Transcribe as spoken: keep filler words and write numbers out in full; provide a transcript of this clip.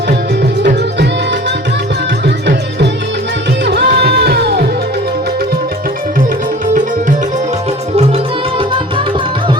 ગુરુદેવ તમારી જય જય હો. ગુરુદેવ.